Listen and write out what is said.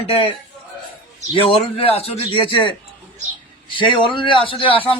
যে অরুণোদয় আঁচনি দিয়েছে, সেই অরুণোদয় আঁচনি আসাম।